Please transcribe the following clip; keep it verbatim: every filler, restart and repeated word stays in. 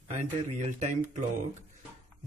and a real-time clock.